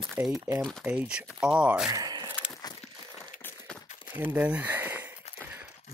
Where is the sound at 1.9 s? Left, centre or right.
Right.